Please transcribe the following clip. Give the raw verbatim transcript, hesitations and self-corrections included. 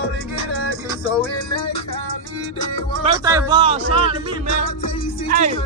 Birthday ball, shout out to me, man. Hey.